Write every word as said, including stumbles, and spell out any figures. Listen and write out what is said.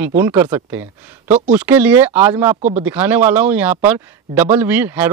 संपूर्ण कर सकते हैं। तो उसके लिए आज मैं आपको दिखाने वाला हूँ यहाँ पर double wheel harrow.